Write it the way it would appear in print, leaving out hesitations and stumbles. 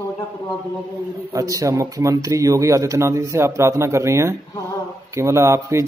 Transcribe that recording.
अच्छा, मुख्यमंत्री योगी आदित्यनाथ जी से आप प्रार्थना कर रही हैं। हाँ। कि मतलब आपकी।